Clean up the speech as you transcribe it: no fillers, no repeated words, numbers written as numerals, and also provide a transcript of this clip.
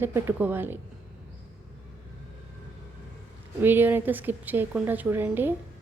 పెట్టుకోవాలి. వీడియోని అయితే స్కిప్ చేయకుండా చూడండి.